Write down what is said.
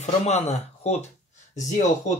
Романа сделал ход.